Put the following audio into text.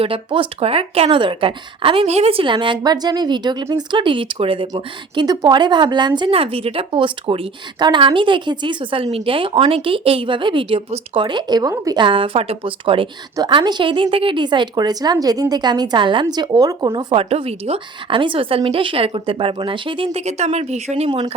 ভিডিওটা পোস্ট করার কেন দরকার? আমি ভেবেছিলাম একবার যে আমি ভিডিও ক্লিপিংসগুলো ডিলিট করে দেবো, কিন্তু পরে ভাবলাম যে না, ভিডিওটা পোস্ট করি, কারণ আমি দেখেছি সোশ্যাল মিডিয়ায় অনেকেই এইভাবে ভিডিও পোস্ট করে এবং ফটো পোস্ট করে। তো আমি সেই দিন থেকে ডিসাইড করেছিলাম, যেদিন থেকে আমি জানলাম যে ওর কোনো ফটো ভিডিও আমি সোশ্যাল মিডিয়ায় শেয়ার করতে পারবো না, সেই দিন থেকে তো আমার ভীষণই মন।